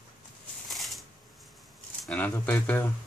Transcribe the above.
Another paper.